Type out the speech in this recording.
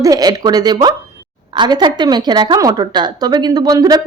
Add করে দেব আগে থাকতে মেখে রাখা মটরটা। তবে কিন্তু বন্ধুরা,